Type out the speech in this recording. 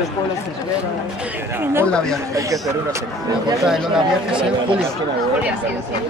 Hola Viajes. Hay que hacer una La portada de Lola Viajes en julio.